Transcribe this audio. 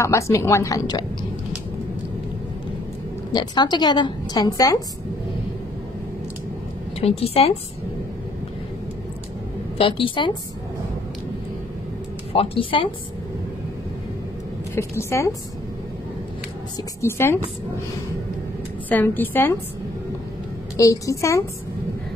Help us make 100. Let's count together. 10 cents, 20 cents, 30 cents, 40 cents, 50 cents, 60 cents, 70 cents, 80 cents,